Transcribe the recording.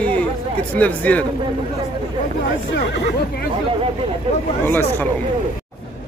كيتسنى في الزيادة. والله يسخر الأمور.